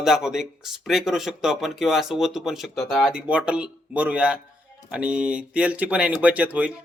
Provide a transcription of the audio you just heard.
दाखवतो, एक स्प्रे करू शकतो आपण किंवा असं ओतू पण शकतो. आता आधी बॉटल भरूया आणि तेलची पण ह्यानी बचत होईल.